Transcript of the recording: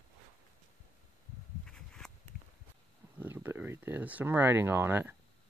A little bit right there. There's some writing on it.